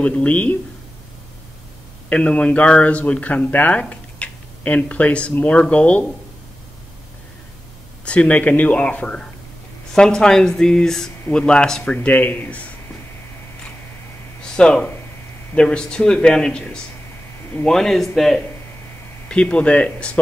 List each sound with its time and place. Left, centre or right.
0.0 s speech: centre
2.0 s speech: centre
8.0 s speech: centre
14.4 s a man's voice: centre